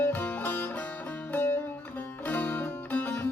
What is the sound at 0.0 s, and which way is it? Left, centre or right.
Music, left.